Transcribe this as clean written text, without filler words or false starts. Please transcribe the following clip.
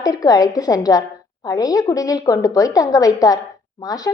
காட்டிற்கு அழைத்து சென்றார். பழைய குடிலில் கொண்டு போய் தங்க வைத்தார்.